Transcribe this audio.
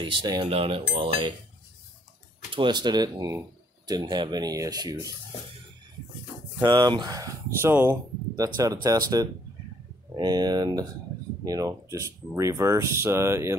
Stand on it while I twisted it and didn't have any issues. So that's how to test it, and you know, just reverse in.